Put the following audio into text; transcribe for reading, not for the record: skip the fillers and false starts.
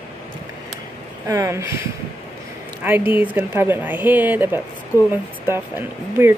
Ideas gonna pop in my head about school and stuff and weird.